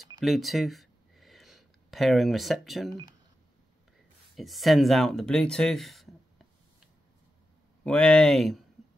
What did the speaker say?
Bluetooth, pairing reception. It sends out the Bluetooth. Way.